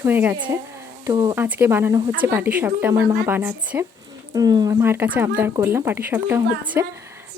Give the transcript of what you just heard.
হয়ে গেছে। তো আজকে বানানো হচ্ছে পাটিসাপটা, আমার মা বানাচ্ছে। মায়ের কাছে আবদার করলাম, পাটিসাপটা হচ্ছে।